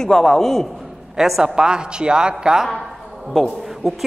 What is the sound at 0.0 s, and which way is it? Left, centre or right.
Speech, centre.